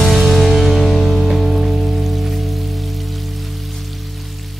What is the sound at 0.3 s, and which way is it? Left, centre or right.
Music, centre.